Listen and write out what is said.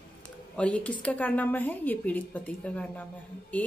और ये किसका कारनामा है? ये पीड़ित पति का कारनामा है।